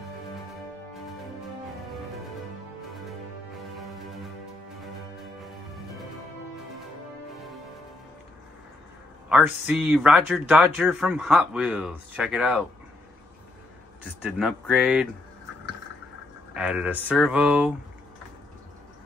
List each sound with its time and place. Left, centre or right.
3.7 s music: centre
9.3 s speech: centre
14.2 s speech: centre
16.5 s speech: centre